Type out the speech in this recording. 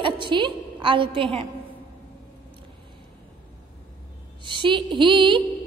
अच्छी आदतें हैं। ही।